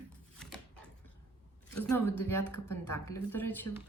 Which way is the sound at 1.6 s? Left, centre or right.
Centre.